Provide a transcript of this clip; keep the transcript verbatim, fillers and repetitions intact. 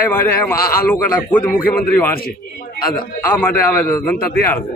હારે એમ આ લોકોના ખુદ મુખ્યમંત્રીઓ હારશે. આ માટે આવે જનતા તૈયાર છે.